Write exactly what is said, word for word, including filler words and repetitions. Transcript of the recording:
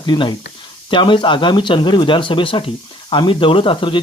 नाहीत. त्यामुळेच आगामी चंदगड विधानसभेसाठी आम्ही दौलत आसरजे.